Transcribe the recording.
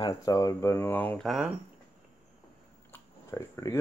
I saw it been a long time. Tastes pretty good.